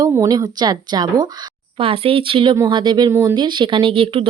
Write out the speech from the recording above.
মনে হচ্ছে আজ যাব। পাশেই ছিল মহাদেবের মন্দির, সেখানে গিয়ে একটু।